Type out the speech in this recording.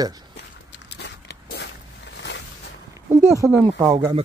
من داخل نلقاو كاع ما.